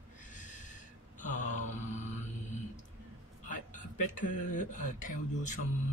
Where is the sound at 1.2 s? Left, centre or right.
Left.